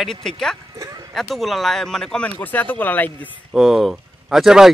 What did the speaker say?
ID থেকে এতগুলা মানে কমেন্ট করছে, এতগুলা লাইক দিছে। ও আচ্ছা ভাই।